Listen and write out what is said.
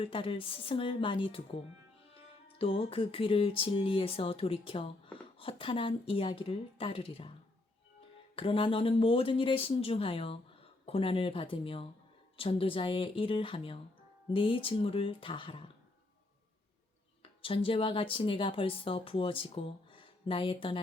따를 스승을 많이 두고 또 그 귀를 진리에서 돌이켜 허탄한 이야기를 따르리라. 그러나 너는 모든 일에 신중하여 고난을 받으며 전도자의 일을 하며 네 직무를 다하라. 전제와 같이 내가 벌써 부어지고 나의 떠날